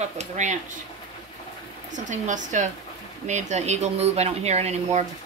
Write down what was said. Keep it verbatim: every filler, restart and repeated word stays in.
Up with ranch. Something must have made the eagle move. I don't hear it anymore.